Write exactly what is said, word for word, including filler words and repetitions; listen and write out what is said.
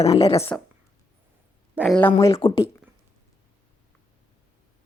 നല്ല രസം. വെള്ള മുയൽക്കുട്ടി.